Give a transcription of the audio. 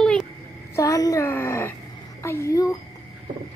Thunder. Are you?